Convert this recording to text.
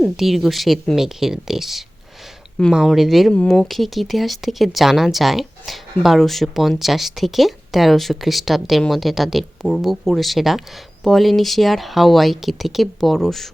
দীর্ঘ শ্বেত মেঘের দেশ। মাওরিদের মৌখিক ইতিহাস থেকে জানা যায়, 1250 থেকে 1300 খ্রিস্টাব্দের মধ্যে তাদের পূর্বপুরুষেরা পলিনেশিয়ার হাওয়াইকি থেকে বড়।